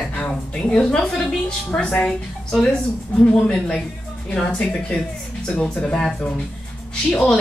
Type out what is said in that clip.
I don't think it was meant for the beach per se. So this woman, like, I take the kids to go to the bathroom. She all